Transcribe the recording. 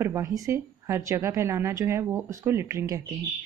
से हर जगह फैलाना जो है वो उसको लिटरिंग कहते हैं।